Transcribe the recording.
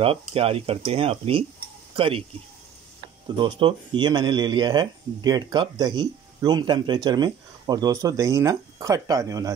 अब तैयारी करते हैं अपनी करी की। तो दोस्तों ये मैंने ले लिया है 1.5 कप दही रूम टेम्परेचर में। और दोस्तों दही ना खट्टा नहीं होना।